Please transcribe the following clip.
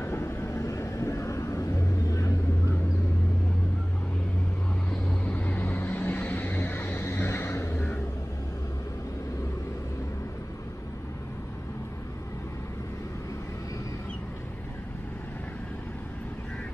(no speech)